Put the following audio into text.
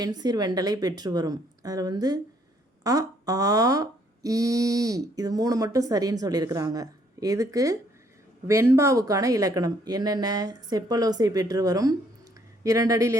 வெண்சீர் வெண்டலை பெற்று வரும். அதில் வந்து அ, ஆ, ஈ இது மூணு மட்டும் சரின்னு சொல்லியிருக்கிறாங்க. எதுக்கு? வெண்பாவுக்கான இலக்கணம் என்னென்ன? செப்பலோசை பெற்று வரும், இரண்டடியில்.